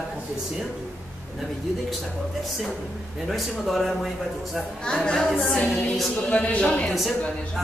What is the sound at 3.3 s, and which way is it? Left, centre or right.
Speech, centre.